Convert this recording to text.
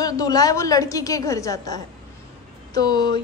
दूल्हा है वो लड़की के घर जाता है। तो।